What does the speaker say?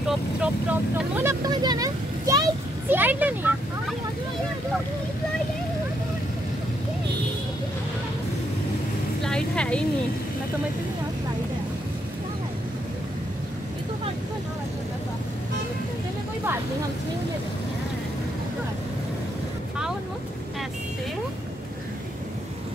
Stop stop stop stop. अनमोल अब कहाँ जाना है? स्लाइड लेनी है। स्लाइड है ही नहीं, मैं समझती नहीं यहाँ स्लाइड है। ये तो हट बना हुआ छोटा सा। चलो कोई बात नहीं, हम इसमें ले लेते हैं। आओ अनमोल ऐसे।